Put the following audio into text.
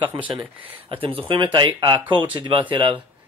כך משנה. אתם זוכרים את האקורד שדיברתי עליו?